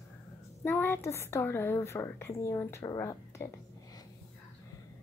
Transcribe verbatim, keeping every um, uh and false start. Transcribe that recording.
Now I have to start over because you interrupted.